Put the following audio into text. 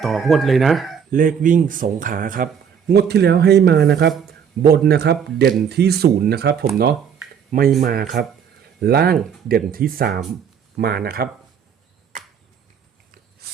ต่องวดเลยนะ เลขวิ่งสงขลาครับ งวดที่แล้วให้มานะครับ บนนะครับเด่นที่0นะครับผมเนาะไม่มาครับ ล่างเด่นที่ 3 มานะครับ